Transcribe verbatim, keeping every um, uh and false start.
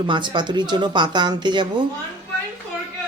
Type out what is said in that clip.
মাছ পাতুরির জন্য পাতা আনতে যাব।